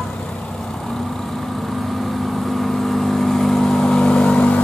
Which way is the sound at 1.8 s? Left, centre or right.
Centre.